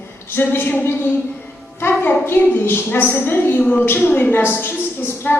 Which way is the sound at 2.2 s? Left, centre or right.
Left.